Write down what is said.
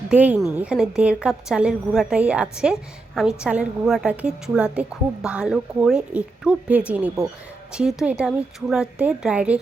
দেইনি। এখানে 1.5 কাপ চালের গুঁড়াটাই আছে। আমি চালের গুঁড়াটাকে চুলাতে খুব ভালো করে একটু ভেজে নিব। যেহেতু এটা আমি চুলাতে ডাইরেক্ট।